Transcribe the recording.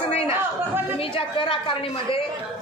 नाही ना, तुम्ही ज्या कर आकारणीमध्ये.